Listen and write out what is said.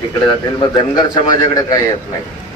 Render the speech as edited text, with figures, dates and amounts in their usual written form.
तिकडे जातील, मग धनगर समाजाकडे काय येत नाही?